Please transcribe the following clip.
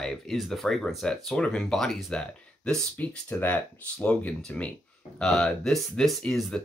Is the fragrance that sort of embodies that. This speaks to that slogan to me. This is the